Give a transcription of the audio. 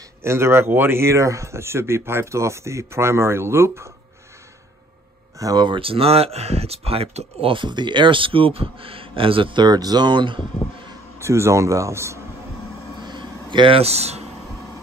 Indirect water heater that should be piped off the primary loop. However, it's not. It's piped off of the air scoop as a third zone. Two zone valves. Gas.